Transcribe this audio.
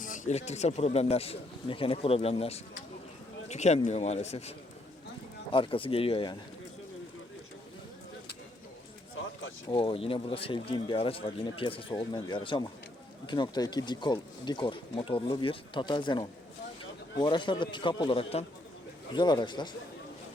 Elektriksel problemler, mekanik problemler tükenmiyor maalesef. Arkası geliyor yani. O yine burada sevdiğim bir araç var. Yine piyasası olmayan bir araç ama 2.2 Dikor motorlu bir Tata Xenon. Bu araçlar da pick-up olaraktan güzel araçlar.